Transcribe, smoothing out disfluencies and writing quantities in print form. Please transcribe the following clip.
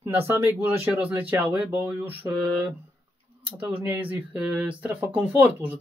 Na samej górze się rozleciały, bo już to już nie jest ich strefa komfortu, że